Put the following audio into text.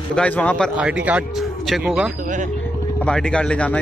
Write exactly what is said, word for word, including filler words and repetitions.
तो गाइस वहाँ पर I D card check होगा, अब I D card ले जाना।